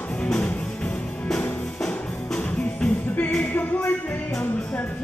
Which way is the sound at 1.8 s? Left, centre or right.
Centre.